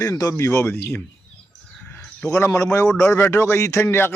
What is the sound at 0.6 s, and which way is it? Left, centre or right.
Speech, left.